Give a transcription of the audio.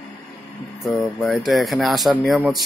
তো এটা এখানে আসার নিয়ম হচ্ছে।